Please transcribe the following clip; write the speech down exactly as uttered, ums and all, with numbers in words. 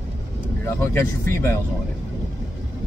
You're not gonna catch your females on it.